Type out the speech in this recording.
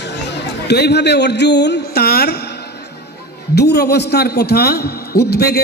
তো এইভাবে অর্জুন তার দুরবস্থার কথা উদ্বেগের।